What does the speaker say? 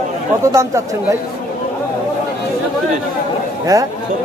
কত দাম চাচ্ছেন ভাই? হ্যাঁ।